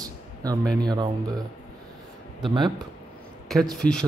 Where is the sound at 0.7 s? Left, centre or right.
Centre.